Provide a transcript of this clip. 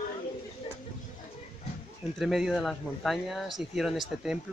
Entre medio de las montañas hicieron este templo.